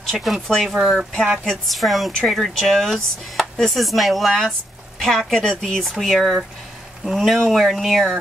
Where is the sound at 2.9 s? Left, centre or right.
Centre.